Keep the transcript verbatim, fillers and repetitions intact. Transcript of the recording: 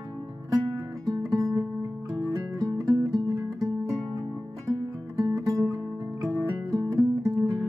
(no speech)